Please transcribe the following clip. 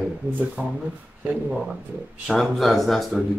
روز کامل خیلی واقعا زیاد. چند روز از دست دادید.